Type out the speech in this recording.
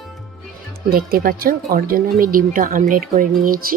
দেখতে পাচ্ছ, ওর জন্য আমি ডিমটা আমলেট করে নিয়েছি।